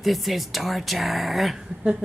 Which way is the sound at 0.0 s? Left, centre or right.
Centre.